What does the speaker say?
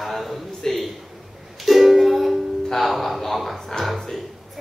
มสี่ ถ้าร้องก่อนร้องก่อนสามสี่